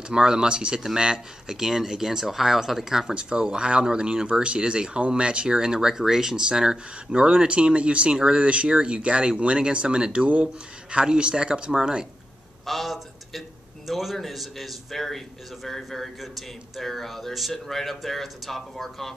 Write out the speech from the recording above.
Tomorrow the Muskies hit the mat again against Ohio Athletic Conference foe Ohio Northern University. It is a home match here in the Recreation Center. Northern, a team that you've seen earlier this year. You got a win against them in a duel. How do you stack up tomorrow night? Northern is a very, very good team. They're sitting right up there at the top of our conference.